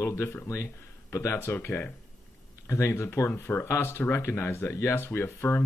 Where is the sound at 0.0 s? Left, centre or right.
Left.